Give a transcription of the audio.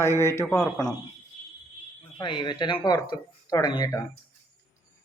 5-8 കോർക്കണം. 5-8 എല്ലാം കോർത്ത് തുടങ്ങിയിട്ടാണ്.